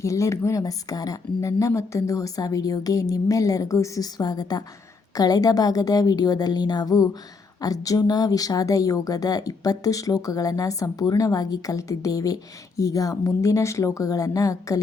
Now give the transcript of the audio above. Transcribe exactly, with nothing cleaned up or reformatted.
ಎಲ್ಲರಿಗೂ ನಮಸ್ಕಾರ. ನನ್ನ ಮತ್ತೊಂದು ಹೊಸ ವಿಡಿಯೋಗೆ ನಿಮ್ಮೆಲ್ಲರಿಗೂ ಸುಸ್ವಾಗತ. ಕಳೆದ ಭಾಗದ ವಿಡಿಯೋದಲ್ಲಿ ನಾವು ಅರ್ಜುನ ವಿಷಾದ ಯೋಗದ ಇಪ್ಪತ್ತು ಶ್ಲೋಕಗಳನ್ನು ಸಂಪೂರ್ಣವಾಗಿ ಕಲಿತಿದ್ದೇವೆ. ಈಗ ಮುಂದಿನ ಶ್ಲೋಕಗಳನ್ನು ಕಲಿ.